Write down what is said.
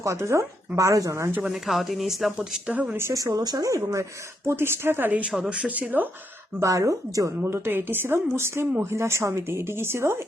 কতজন? 12 জন। আঞ্জুমানে খাওয়াতিন ইসলাম প্রতিষ্ঠিত হয় 1916 সালে এবং এর প্রতিষ্ঠাকালীন সদস্য ছিল 12 জন। মূলত এটি ছিল মুসলিম মহিলা সমিতি। এটি কি ছিল?